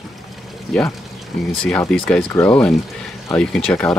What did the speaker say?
Yeah, you can see how these guys grow, and you can check out